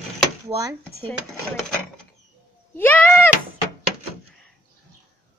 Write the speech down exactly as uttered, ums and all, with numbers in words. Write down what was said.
One, two, three. Yes!